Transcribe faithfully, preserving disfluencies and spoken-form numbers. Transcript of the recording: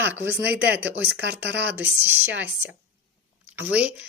Так, ви знайдете, ось карта радості, щастя. Ви.